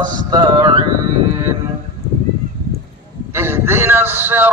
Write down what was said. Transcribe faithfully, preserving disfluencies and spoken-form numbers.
نستعين. اهدنا.